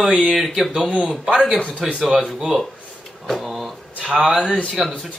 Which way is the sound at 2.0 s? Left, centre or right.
Centre.